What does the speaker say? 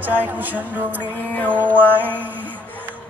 ใจของฉันดวงนี้เอาไว้